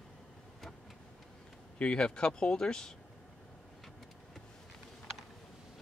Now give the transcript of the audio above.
Here you have cup holders.